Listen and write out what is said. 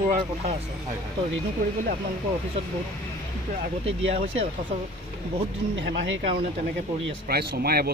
কৰাৰ কথা আছে। তো ৰিনিউ কৰিবলৈ আপোনালোকৰ অফিচত বহুত আগতে দিয়া হৈছে, অথচ বহুত দিন হেমাহিৰ কাৰণে তেনেকৈ পৰি আছে। প্ৰায় 6 মাহ।